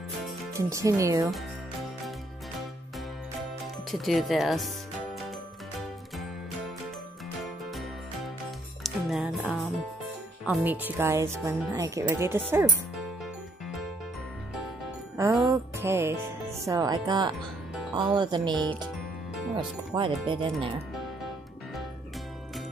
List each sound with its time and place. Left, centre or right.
0.5 s speech: centre
3.9 s speech: centre
8.8 s music: centre
10.4 s speech: centre
15.1 s music: centre
16.6 s speech: centre